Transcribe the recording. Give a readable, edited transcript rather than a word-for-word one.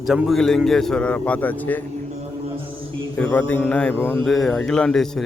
ஜம்புலிங்கேஸ்வரரை பார்த்தாச்சு. இது பார்த்திங்கன்னா இப்போ வந்து அகிலாண்டேஸ்வரி.